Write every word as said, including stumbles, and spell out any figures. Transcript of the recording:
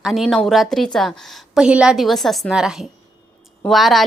आणि नवरात्रीचा पहिला दिवस असणार आहे. वार.